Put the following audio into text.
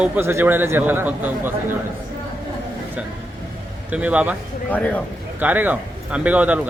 उपवासाच्या वेळेलाच येता ना? फक्त उपवासाच्या वेळेस. चालेल. तुम्ही बाबा? कारेगाव. कारेगाव, आंबेगाव तालुका.